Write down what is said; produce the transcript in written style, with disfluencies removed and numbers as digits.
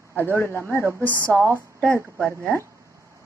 அதோடு இல்லாமல் ரொம்ப சாஃப்டாக இருக்குது பாருங்கள்.